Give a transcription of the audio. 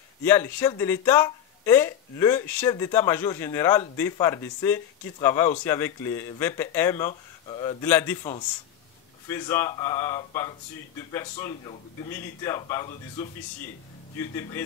Il y a le chef de l'État et le chef d'état-major général des FARDC qui travaille aussi avec les VPM de la défense. Faisant partie de personnes, des militaires, pardon, des officiers qui étaient présents.